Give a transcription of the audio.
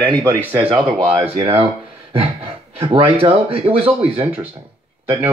Anybody says otherwise, you know. Righto? It was always interesting that no